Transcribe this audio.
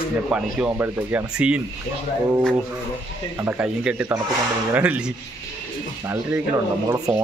പിന്നെ പണിക്ക് പോകുമ്പോഴത്തേക്കാണ് സീൻ. ഓ, കണ്ട കയ്യും കെട്ടി തണുപ്പ് കൊണ്ട് നിൽക്കണല്ലേ, നല്ല രീതിയിലുണ്ട്. നമ്മളെ ഫോൺ.